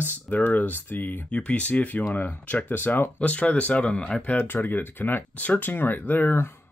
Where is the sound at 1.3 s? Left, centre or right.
Left.